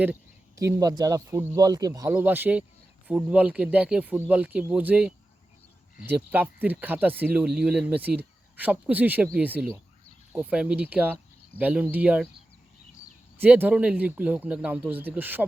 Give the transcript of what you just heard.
কিংবা যারা ফুটবলকে ভালোবাসে, ফুটবলকে দেখে, ফুটবলকে বোঝে, যে প্রাপ্তির খাতা ছিল লিওনেল মেসির, সব কিছুই সে পেয়েছিল। Copa America, Ballon d'Or, যে ধরনের লিগগুলো হোক না কেন আন্তর্জাতিক সব।